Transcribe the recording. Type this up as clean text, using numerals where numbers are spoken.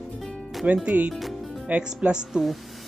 28 x plus 2.